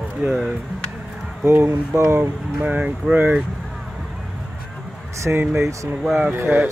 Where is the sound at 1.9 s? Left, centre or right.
Right.